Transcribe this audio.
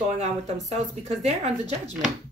Going on with themselves because they're under judgment.